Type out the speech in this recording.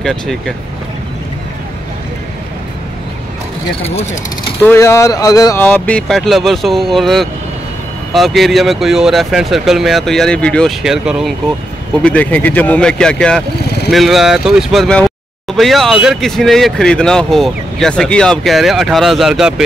है, ठीक है। ये खरगोश है। तो यार अगर आप भी पेट लवर्स हो और आपके एरिया में कोई और है, फ्रेंड सर्कल में है, तो यार ये वीडियो शेयर करो उनको, वो भी देखें कि जम्मू में क्या क्या मिल रहा है। तो इस पर मैं हूँ। तो भैया अगर किसी ने ये ख़रीदना हो, जैसे कि आप कह रहे हैं 18,000 का।